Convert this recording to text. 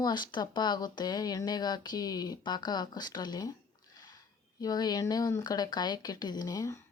ಅಷ್ಟು ದಪ್ಪ ಆಗುತ್ತೆ ಎಣ್ಣೆಗೆ ಹಾಕಿ ಪಾಕ ಹಾಕೋಷ್ಟ್ರಲ್ಲಿ. ಇವಾಗ ಎಣ್ಣೆ ಒಂದು ಕಡೆ ಕಾಯಕ್ಕಿಟ್ಟಿದ್ದೀನಿ.